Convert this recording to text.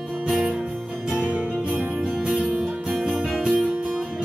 (no speech)